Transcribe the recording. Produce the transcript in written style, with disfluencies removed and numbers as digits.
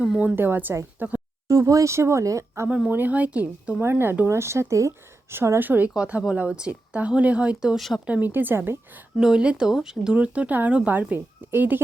মন দেওয়া যায়। তখন শুভ এসে বলে, আমার মনে হয় কি তোমার না ডোনার সাথে সরাসরি কথা বলা উচিত, তাহলে হয়তো সবটা মিটে যাবে, নইলে তো দূরত্বটা আরও বাড়বে। এইদিকে।